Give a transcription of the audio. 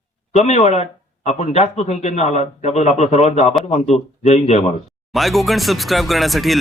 कमी वेळात आपण जास्त संख्येने आलात, त्याबद्दल आपला सर्वांचा आभार मानतो. जय हिंद, जय महाराष्ट्र. माय कोकण सबस्क्राईब करण्यासाठी.